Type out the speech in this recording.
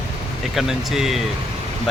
ఇక్కడ నుంచి.